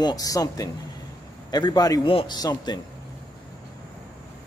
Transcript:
Wants something. Everybody wants something.